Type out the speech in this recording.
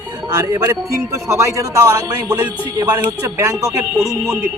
আর এবারে থিম তো সবাই জানো, তাও আরেকবার আমি বলে দিচ্ছি, এবারে হচ্ছে ব্যাংককের অরুণ মন্দির।